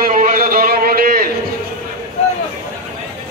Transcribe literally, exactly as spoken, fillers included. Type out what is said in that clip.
মোবাইলটা ধরো মনির।